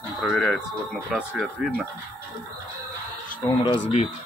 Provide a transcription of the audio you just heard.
Он проверяется, вот на просвет видно, что он разбит.